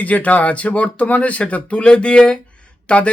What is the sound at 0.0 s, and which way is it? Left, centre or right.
Speech, left.